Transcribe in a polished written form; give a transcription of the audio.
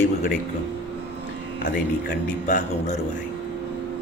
கிடைக்கும். அதை நீ கண்டிப்பாக உணர்வாய்.